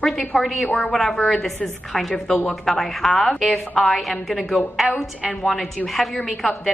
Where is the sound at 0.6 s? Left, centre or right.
Left.